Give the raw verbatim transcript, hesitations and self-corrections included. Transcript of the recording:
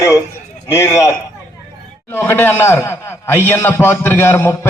నీరు రాదు. ఒకటే అన్నారు, అయ్యన్న పాత్రుడు గారు ముప్పై.